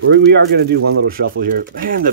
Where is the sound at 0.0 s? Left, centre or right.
Right.